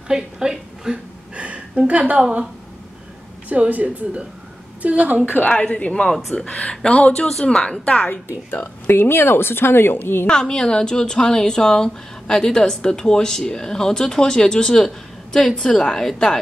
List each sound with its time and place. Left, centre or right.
0.1 s a woman's voice: centre
1.3 s a sound: right
1.9 s speech: right
3.4 s speech: right
5.6 s speech: left
6.0 s speech: centre
6.3 s speech: left
7.2 s a woman's voice: centre
8.3 s speech: left
10.2 s a woman's voice: centre